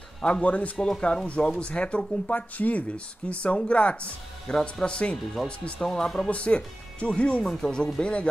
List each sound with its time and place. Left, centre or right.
0.2 s speech: left
0.7 s speech: centre
1.2 s speech: left
2.5 s speech: left; by 6.1 s centre
6.1 s speech: left
7.4 s speech: centre
7.8 s speech: left